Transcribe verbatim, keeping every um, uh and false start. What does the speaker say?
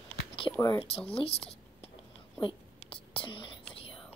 Get where it's at least, wait, ten minute video.